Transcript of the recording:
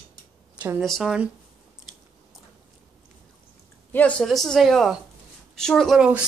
Turn this on. Yeah, so this is a short little